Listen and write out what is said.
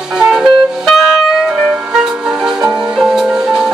(no speech)